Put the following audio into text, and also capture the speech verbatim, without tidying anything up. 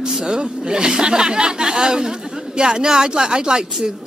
So, um, yeah, no, I'd like I'd like to.